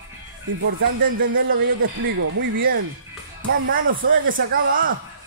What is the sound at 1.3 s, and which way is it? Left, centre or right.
Speech, right.